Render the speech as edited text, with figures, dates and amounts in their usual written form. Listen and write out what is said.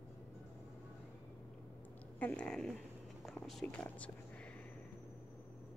And then, of course, we got